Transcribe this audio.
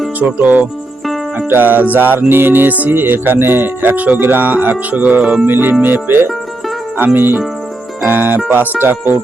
ছোট একটা জার নিয়ে নিয়েছি। এখানে 100 গ্রাম 100 মিলি মেপে আমি 5টা।